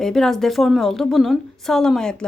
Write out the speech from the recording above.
Biraz deforme oldu. Bunun sağlam ayaklarını